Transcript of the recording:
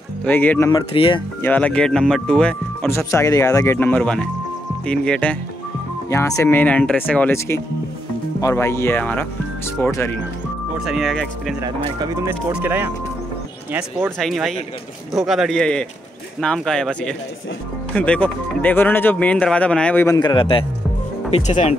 तो ये gate number 3 है, ये वाला गेट नंबर 2 है और सबसे आगे दिखाया था गेट नंबर 1 है। 3 गेट है। यहाँ से मेन एंट्रेंस है कॉलेज की। और भाई ये है हमारा sports arena. Sports arena का क्या एक्सपीरियंस रहा है तुम्हारे? कभी तुमने स्पोर्ट्स खेला है यहाँ? यहाँ स्पोर्ट्स है ही नहीं भाई, धोखाधड़ी है ये, नाम का है बस ये। देखो देखो उन्होंने जो मेन दरवाज़ा बनाया है वही बंद कर रहता है, पीछे से।